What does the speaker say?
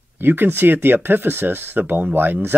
You can see at the epiphysis, the bone widens